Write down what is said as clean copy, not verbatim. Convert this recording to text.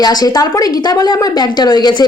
আসে। তারপরে গীতা বলে আমার ব্যাগটা রয়ে গেছে।